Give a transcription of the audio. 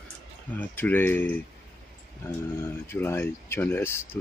Today, July 20th,